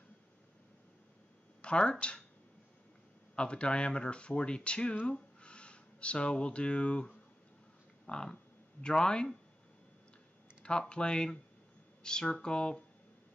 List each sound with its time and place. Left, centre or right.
1.6 s speech: left
3.3 s speech: left
10.6 s speech: centre